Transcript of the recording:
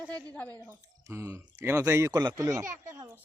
এখানে তো ইয়ে করলাম, তুলে নাও।